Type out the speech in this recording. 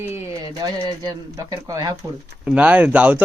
देवाच्या डोक्यावर ह्या फोड. नाही जाऊचा.